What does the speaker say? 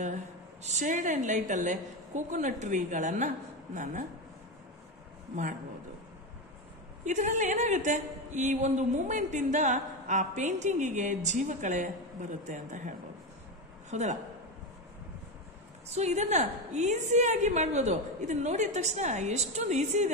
Shade and ಲೈಟಲ್ಲೇ coconut ಟ್ರೀಗಳನ್ನು ನಾನು ಮಾಡ್ಬೋದು. ಇದರಲ್ಲಿ ಏನಾಗುತ್ತೆ, ಈ ಒಂದು ಮೂಮೆಂಟಿಂದ ಆ ಪೇಂಟಿಂಗಿಗೆ ಜೀವಕಳೆ ಬರುತ್ತೆ ಅಂತ ಹೇಳ್ಬೋದು, ಹೌದಲ್ಲ? ಸೊ ಇದನ್ನ ಈಸಿಯಾಗಿ ಮಾಡ್ಬೋದು. ಇದನ್ನ ನೋಡಿದ ತಕ್ಷಣ ಎಷ್ಟೊಂದು ಈಸಿ ಇದೆ.